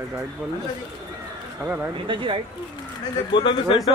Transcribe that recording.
Right बोल काका, right. Anita ji right. Both of you center.